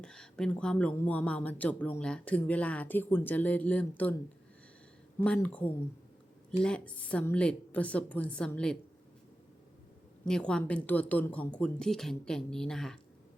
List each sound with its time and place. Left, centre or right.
0.0 s speech: centre
5.2 s speech: centre
10.2 s speech: centre